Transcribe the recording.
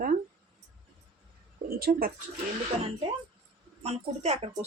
కొంచెం ఖర్చు, ఎందుకనంటే మనం కుడితే అక్కడికి.